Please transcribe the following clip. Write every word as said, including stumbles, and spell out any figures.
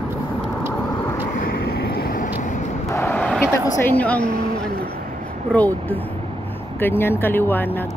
Kita ko sa inyo ang ano, road. Ganyan kaliwanag.